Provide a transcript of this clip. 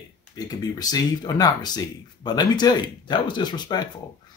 It can be received or not received. But let me tell you, that was disrespectful.